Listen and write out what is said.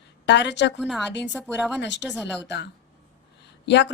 टायरच्या खुणा आदींचा पुरावा नष्ट झाला होता. या.